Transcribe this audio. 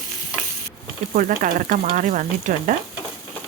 ഇപ്പോഴത്തെ കളറൊക്കെ മാറി വന്നിട്ടുണ്ട്.